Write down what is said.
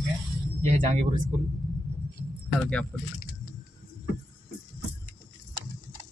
ये है जहांगीरपुर स्कूल। आपको।